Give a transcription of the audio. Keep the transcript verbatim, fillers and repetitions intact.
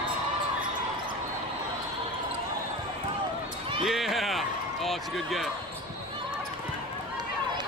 Yeah. Oh, it's a good get.